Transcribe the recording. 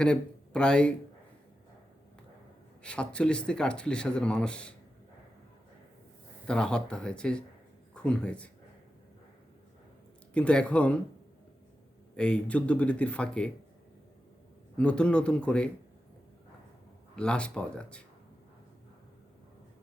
এখানে প্রায় 47 থেকে 48 হাজার মানুষ তারা হত্যা হয়েছে, খুন হয়েছে। কিন্তু এখন এই যুদ্ধবিরতির ফাঁকে নতুন নতুন করে লাশ পাওয়া যাচ্ছে।